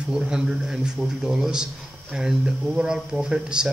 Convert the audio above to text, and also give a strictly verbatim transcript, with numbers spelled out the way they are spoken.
four hundred forty dollars, and overall profit.